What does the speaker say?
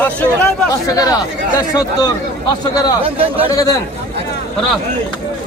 500 টাকা, 170, 500 টাকা, টাকা দেন।